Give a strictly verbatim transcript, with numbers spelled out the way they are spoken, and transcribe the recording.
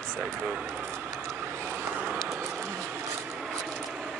So cool.